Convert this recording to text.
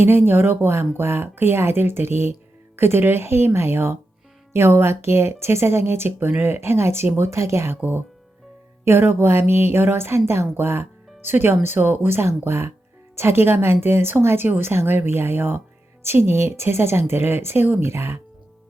이는 여로보암과 그의 아들들이 그들을 해임하여 여호와께 제사장의 직분을 행하지 못하게 하고 여로보암이 여러 산당과 숫염소 우상과 자기가 만든 송아지 우상을 위하여 친히 제사장들을 세움이라.